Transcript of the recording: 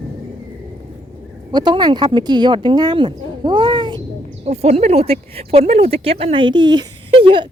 ว่าต้องนั่งทับเมื่อกี้ยอดยังงามน่ะว้าย ฝนไม่รู้จะเก็บอันไหนดี เยอะ